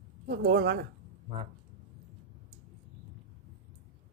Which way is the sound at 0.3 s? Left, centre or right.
Right.